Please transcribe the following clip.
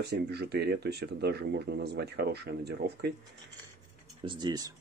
Совсем бижутерия, то есть это даже можно назвать хорошей анодировкой. Здесь.